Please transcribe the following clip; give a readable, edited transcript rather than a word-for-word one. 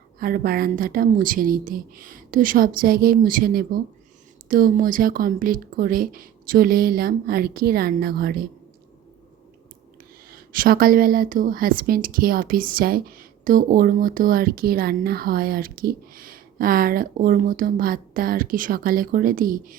আর বারান্দাটা মুছে নিতে। তো সব জায়গায় মুছে নেব। তো মোছা কমপ্লিট করে চলে এলাম আর কি রান্নাঘরে। সকালবেলা তো হাজব্যান্ড খেয়ে অফিস যায়, তো ওর মতো আর কি রান্না হয় আর কি। আর ওর মতো ভাতটা আর কি সকালে করে দিই।